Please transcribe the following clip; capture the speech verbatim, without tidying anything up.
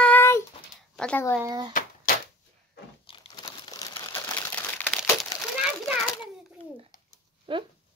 Болоогүй.